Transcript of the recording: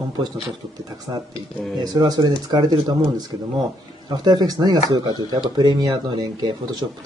コンポジットのソフトってたくさんあっていて、でそれはそれで使われてると思うんですけども、After Effects 何がすごいかというと、やっぱプレミアとの連携、Photoshop。